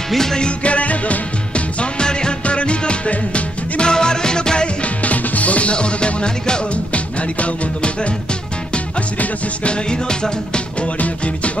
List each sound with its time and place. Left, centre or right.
0.1 s music: centre
0.4 s music: left
2.0 s music: left
2.4 s music: left
3.8 s music: left
4.8 s music: left
5.7 s music: left
6.7 s music: left
9.7 s music: left
11.0 s music: left